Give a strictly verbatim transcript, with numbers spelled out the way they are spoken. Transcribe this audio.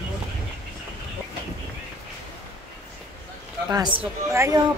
Pasok tayo.